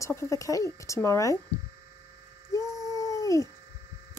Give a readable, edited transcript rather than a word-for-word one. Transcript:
Top of a cake tomorrow. Yay!